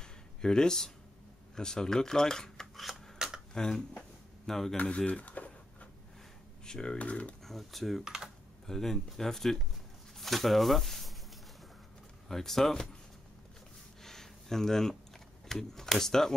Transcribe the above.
Here it is. That's how it looked like. And now we're gonna show you how to put it in. You have to flip it over like so, and then you press that